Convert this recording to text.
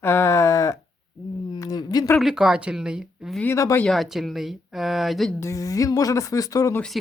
Він привлекательный, він обаятельный, він може на свою сторону всіх.